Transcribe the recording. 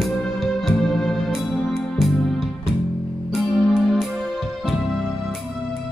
(no speech)